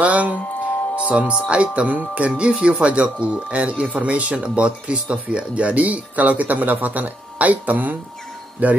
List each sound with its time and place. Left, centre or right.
0.0 s speech: right
5.6 s speech: right